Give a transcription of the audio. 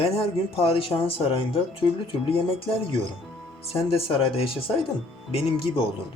Ben her gün padişahın sarayında türlü türlü yemekler yiyorum. Sen de sarayda yaşasaydın benim gibi olurdun.